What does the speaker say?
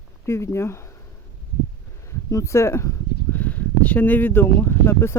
Півдня. Ну, це ще невідомо. Написав.